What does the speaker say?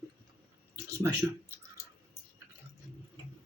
Смачно.